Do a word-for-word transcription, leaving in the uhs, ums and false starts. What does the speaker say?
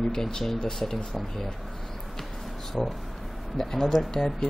You can change the settings from here. So the another tab is